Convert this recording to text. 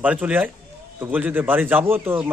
বাড়ি চলে আয়। তো বলছে যে বাড়ি যাবো তো।